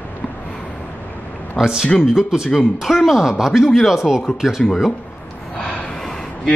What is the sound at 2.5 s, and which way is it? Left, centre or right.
Speech, centre.